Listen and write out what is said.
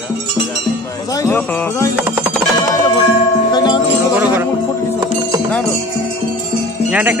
ओहो। यहाँ।